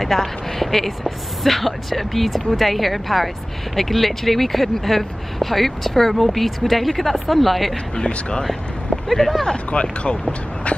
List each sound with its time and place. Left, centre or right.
0.0 s speech: centre
7.9 s speech: left
9.2 s speech: centre
9.7 s speech: left